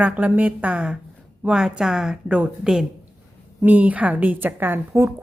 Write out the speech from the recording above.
รักและเมตตา วาจาโดดเด่น มีข่าวดีจากการพูด